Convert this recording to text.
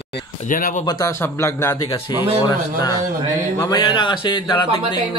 Diyan na po ba tayo sa vlog natin kasi oras Mamaya naman, na. mamaya naman. Mamaya na kasi darating na yung